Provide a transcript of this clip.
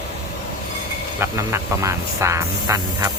รับน้ำหนักประมาณ 3 ตันครับ